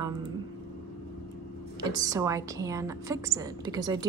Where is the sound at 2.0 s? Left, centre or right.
Centre.